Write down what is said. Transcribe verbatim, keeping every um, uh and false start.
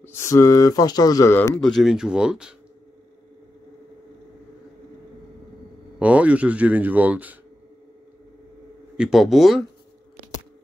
Z fast chargerem do dziewięciu woltów. O, już jest dziewięć woltów. I pobór.